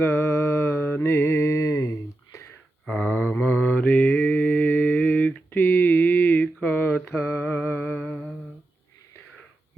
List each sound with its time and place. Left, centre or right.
0.2 s mantra: left
2.8 s a sound: centre
3.2 s mantra: left
7.2 s mantra: left
7.4 s a sound: left
7.9 s humming: centre